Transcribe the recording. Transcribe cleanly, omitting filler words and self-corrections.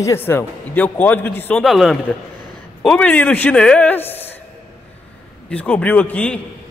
Injeção. E deu código de sonda lambda. O menino chinês descobriu aqui.